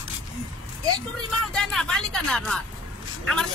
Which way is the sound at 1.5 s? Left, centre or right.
Centre.